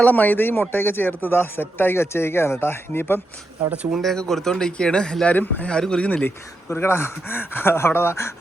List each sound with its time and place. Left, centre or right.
0.0 s speech: left
3.9 s speech: centre
5.2 s speech: left
5.8 s speech: centre
6.2 s speech: left